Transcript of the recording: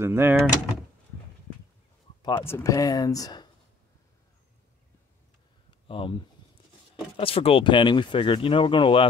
In there, pots and pans. That's for gold panning. We figured, you know, we're going to Alaska.